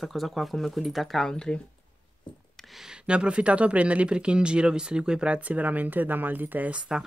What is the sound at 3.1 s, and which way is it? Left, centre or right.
Speech, right.